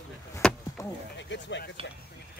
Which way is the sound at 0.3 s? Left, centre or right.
Centre.